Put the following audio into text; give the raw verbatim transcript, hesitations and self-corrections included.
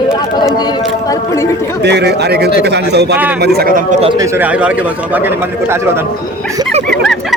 ಒಂಜಿ ಬರ್ಪುಣಿ. ದೇವರು ಆರೋಗ್ಯ, ಸುಖ, ಶಾಂತಿ, ಸೌಭಾಗ್ಯ, ನೆಮ್ಮದಿ, ಸಕಲ ಸಂಪತ್ತು, ಅಷ್ಟೈಶ್ವರ್ಯ, ಆಯುರ, ಆರೋಗ್ಯ, ಸೌಭಾಗ್ಯ, ನೆಮ್ಮದಿ ಕೊಟ್ಟು ಆಶೀರ್ವಾದ.